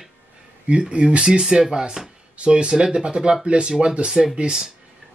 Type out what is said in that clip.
You see save as. So you select the particular place you want to save this.